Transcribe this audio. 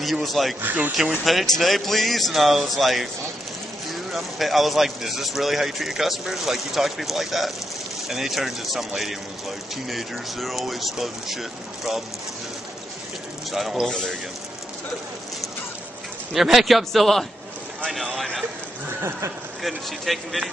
He was like, "Can we pay today, please?" And I was like, "Fuck you, dude. I'm gonna pay." I was like, "Is this really how you treat your customers? Like, you talk to people like that?" And then he turned to some lady and was like, "Teenagers, they're always causing shit and problems." So I don't want to go there again. Your makeup's still on. I know, I know. Goodness, you taking video?